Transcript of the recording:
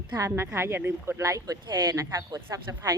ท่านนะคะ อย่าลืมกดไลค์กดแชร์นะคะ กด Subscribe.